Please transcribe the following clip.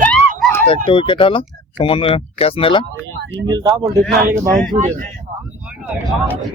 একটা উইকেট হলো, সুমন ক্যাচ নিলাম। সিঙ্গেল ডাবল ডিপ না লেগে বাউন্স উঠে।